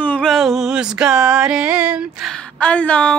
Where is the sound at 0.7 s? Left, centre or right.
Centre.